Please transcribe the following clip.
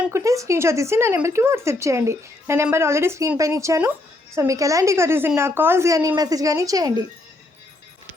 అనుకుంటే screen shot తీసి నా నెంబర్కి వాట్సాప్ చేయండి. నా number already screen పైన ఇచ్చాను. సో మీకు ఎలాంటి క్వరీస్ ఉన్నా కాల్స్ కానీ మెసేజ్ కానీ చేయండి.